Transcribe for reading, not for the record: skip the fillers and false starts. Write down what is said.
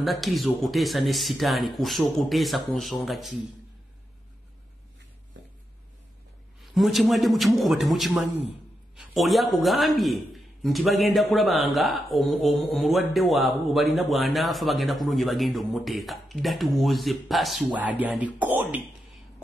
Nakkiriza okuteesa ne sitaani kusa okuteesa ku nsonga ki? Mukimwadde mukimukuba temukimanyi. Oli akugambye nti bagenda kulabanga omulwadde waabwe balina bw'anaafa bagenda kunoonya bagenda omuteeka. That was a password and code.